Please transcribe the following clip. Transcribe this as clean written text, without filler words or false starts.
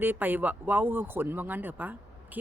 ได้ไปเว้าให้คนว่างั้นเถอะปะ